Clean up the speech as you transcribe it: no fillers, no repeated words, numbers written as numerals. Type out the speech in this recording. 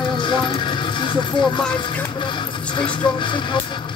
One. These are four mines coming up. Stay strong, stay healthy.